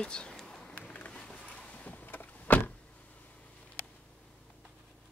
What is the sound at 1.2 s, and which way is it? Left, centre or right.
Power windows, centre.